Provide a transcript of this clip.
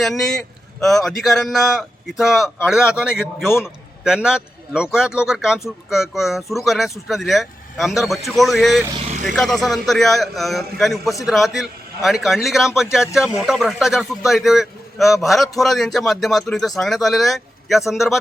यांनी अधिकाऱ्यांना इथं आडव्या हाताने घेऊन त्यांना लवकरात लवकर काम सुरू करण्यास सूचना दिली आहे. आमदार बच्चू कडू हे एका तासानंतर या ठिकाणी उपस्थित राहतील आणि कांडली ग्रामपंचायतच्या मोठा भ्रष्टाचारसुद्धा इथे भारत थोरात यांच्या माध्यमातून इथे सांगण्यात आलेला आहे. या संदर्भात.